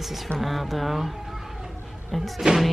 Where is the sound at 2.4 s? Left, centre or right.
Right.